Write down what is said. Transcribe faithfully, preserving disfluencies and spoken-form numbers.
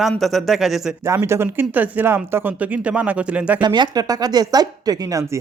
আনতেছে। দেখা যাচ্ছে যে আমি যখন কিনতেছিলাম তখন তো কিনতে মানা করছিলেন, দেখেন আমি একটা টাকা দিয়ে চারটে কিনে আনছি।